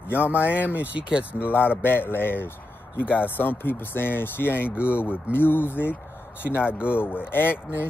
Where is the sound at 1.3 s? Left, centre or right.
Left.